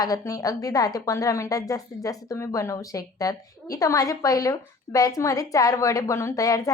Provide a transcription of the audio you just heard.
लागत नाही. अगदी 10 ते 15 मिनिटात जास्तीत जास्त तुम्ही बनवू शकतात. इथं माझे पहिले बॅचमध्ये 4 वडे बनवून तयार झाले.